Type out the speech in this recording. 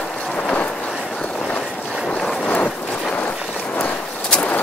(no speech)